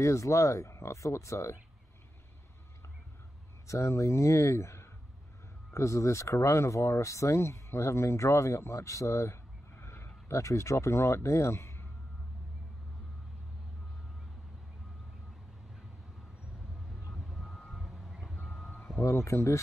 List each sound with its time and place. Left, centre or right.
0.0 s speech: left
3.6 s speech: left
17.1 s vehicle: centre
17.6 s reversing beeps: centre
18.9 s speech: left